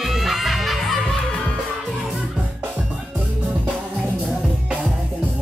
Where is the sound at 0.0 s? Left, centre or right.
Centre.